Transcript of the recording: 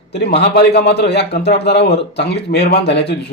तरी महापालिका मात्र या कंत्राटदारावर चांगलीच मेहरबान झाल्याचे दिसून.